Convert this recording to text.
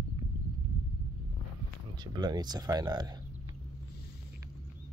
Ce blăniță faină are.